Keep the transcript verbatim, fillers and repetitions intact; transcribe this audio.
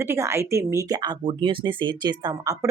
మొదటిగా అయితే మీకే ఆ గుడ్ న్యూస్ని షేర్ చేస్తాము. అప్పుడు.